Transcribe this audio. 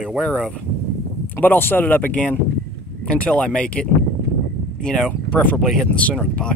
Aware of. But I'll set it up again until I make it, you know, preferably hitting the center of the pocket.